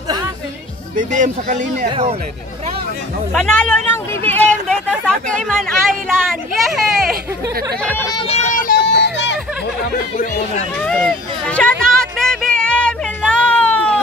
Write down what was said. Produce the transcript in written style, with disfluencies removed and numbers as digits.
BBM sa Kalini ako. Panalo ng BBM dito sa Cayman Island. Yay! Shout out BBM! Hello!